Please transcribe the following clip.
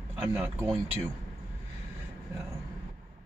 I'm not going to.